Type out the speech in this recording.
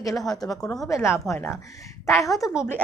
গেলে হয়তো বা কোনোভাবে লাভ হয় না। তাই হয়তো বুবলি।